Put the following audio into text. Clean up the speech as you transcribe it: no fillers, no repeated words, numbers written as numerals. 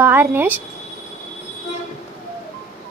Garnish.